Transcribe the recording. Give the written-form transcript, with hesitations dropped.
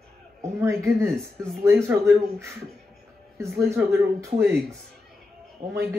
Oh my goodness, his legs are literal twigs. Oh my goodness.